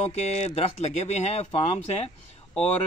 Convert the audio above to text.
के दरख्त लगे हुए हैं, फार्म्स हैं और।